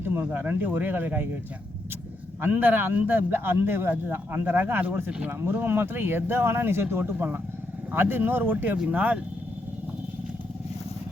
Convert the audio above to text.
முருங்கை ரெண்டையும் ஒரே கலர் காய்க்க வச்சேன். அந்த அந்த அந்த அதுதான் அந்த ரகம், அது கூட சேர்த்துக்கலாம். முருங்கை மரத்தில் எதை வேணால் நீ சேர்த்து ஒட்டு பண்ணலாம். அது இன்னொரு ஒட்டு எப்படின்னா.